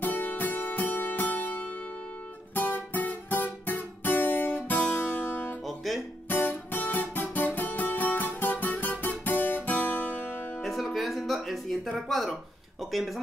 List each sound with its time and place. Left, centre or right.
0.0 s music: left
10.6 s music: centre
12.1 s a sound: centre
12.9 s speech: centre